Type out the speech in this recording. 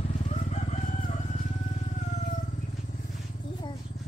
Chị ơi.